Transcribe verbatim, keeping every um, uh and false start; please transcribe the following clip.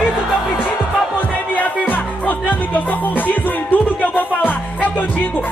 Isso que eu preciso pra poder me afirmar, mostrando que eu sou conciso em tudo que eu vou falar. É o que eu digo.